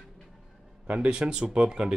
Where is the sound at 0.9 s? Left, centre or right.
Right.